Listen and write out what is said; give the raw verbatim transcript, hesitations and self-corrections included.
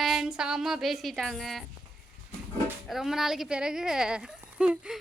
Friends, அம்மா பேசிட்டாங்க ரொம்ப நாளைக்கு பிறகு.